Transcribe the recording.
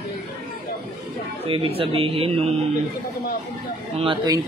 So ibig sabihin nung mga 20